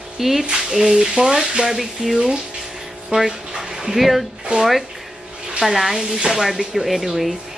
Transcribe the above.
It's a pork barbecue, pork grilled pork pala, hindi siya barbecue anyway.